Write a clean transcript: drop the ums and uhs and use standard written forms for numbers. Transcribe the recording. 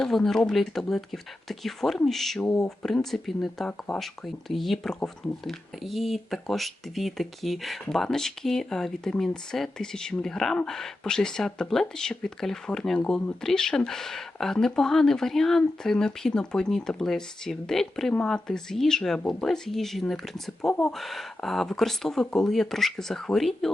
Вони роблять таблетки в такій формі, що, в принципі, не так важко її проковтнути. І також дві такі баночки вітамін С 1000 мг по 60 таблеточок від California Gold Nutrition. Непоганий варіант, необхідно по одній таблетці в день приймати з їжею або без їжі, не принципово. Використовую, коли я трошки захворію.